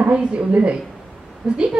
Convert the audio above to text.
عايز يقول لها إيه. بس دي.